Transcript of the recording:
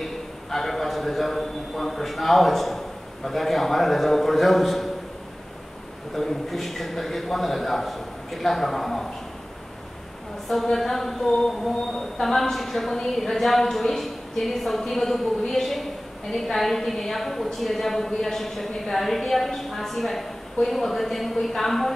આગળ પાછળ રજા મૂકવાનો પ્રશ્ન આવે છે, બધા કે અમારે રજા ઉપર જવું છે, તો તમે મુખ્ય શિક્ષક તરીકે કોને રજા આપશો, કેટલા પ્રમાણમાં આપશો? સૌપ્રથમ તો હું તમામ શિક્ષકોની રજાઓ જોઈશ, જેને સૌથી વધુ ભોગવી હશે એને પ્રાયોરિટી નહીં આપું, ઓછી રજા ભોગવેલા શિક્ષકને પ્રાયોરિટી આપીશ. આ સિવાય કોઈનું અગત્યનું કોઈ કામ હોય.